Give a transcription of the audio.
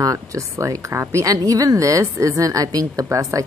Not just like crappy. And even this isn't, I think, the best I